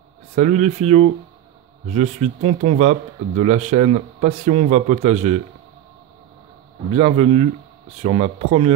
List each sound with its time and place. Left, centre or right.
0.4 s speech: centre
6.9 s speech: centre